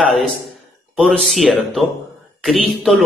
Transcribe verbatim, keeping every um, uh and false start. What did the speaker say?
Por cierto, Cristo lo